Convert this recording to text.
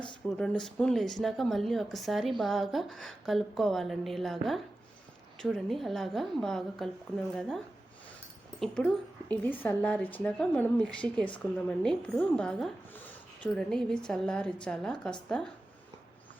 2 స్పూన్లు వేసినాక మళ్ళీ ఒకసారి బాగా కలుపుకోవాలండి. ఇలాగా చూడండి, అలాగా బాగా కలుపుకున్నాం కదా. ఇప్పుడు ఇవి చల్లారిచ్చినాక మనం మిక్సీకి వేసుకుందామండి. ఇప్పుడు బాగా చూడండి, ఇవి చల్లారిచ్చాలా కాస్త.